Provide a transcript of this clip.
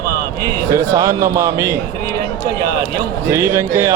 శిరసాన్నమామి. Shri వెంకయార్యం. Shri Venkaiah.